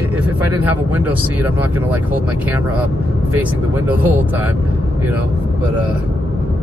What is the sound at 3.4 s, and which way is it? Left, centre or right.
Speech, centre.